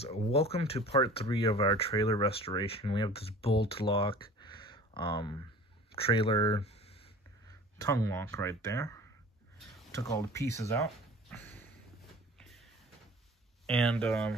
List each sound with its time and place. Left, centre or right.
0.0 s speech: left
12.4 s a sound: centre
13.7 s speech: centre